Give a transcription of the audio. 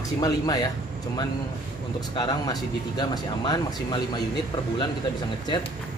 Maksimal 5 ya. Cuman untuk sekarang masih di 3, masih aman, maksimal 5 unit per bulan kita bisa ngecat.